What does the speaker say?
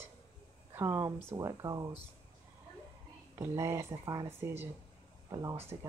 comes, what goes. The last and final decision belongs to God.